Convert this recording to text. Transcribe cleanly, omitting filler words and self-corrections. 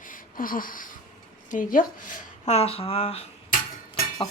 আহা, এই যে, আহা।